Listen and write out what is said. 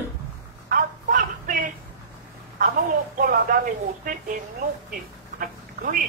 As far say, I no wan call am that name o, say Enogie agree.